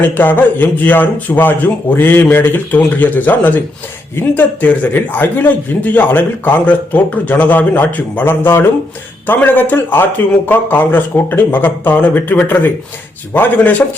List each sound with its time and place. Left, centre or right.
0.0 s a man's voice: left